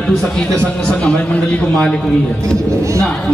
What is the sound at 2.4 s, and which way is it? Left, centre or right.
Speech, right.